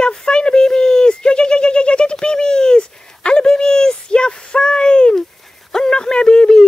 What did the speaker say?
Ja, feine Babys. Ja, ja, ja, ja, ja, ja, die Babys. Alle Babys. Ja, fein. Und noch mehr Babys.